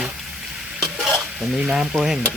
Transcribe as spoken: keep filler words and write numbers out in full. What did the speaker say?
ตอนนี้น้ำก็แห้งหมด